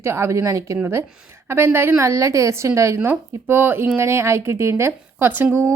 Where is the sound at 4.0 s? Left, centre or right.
Right.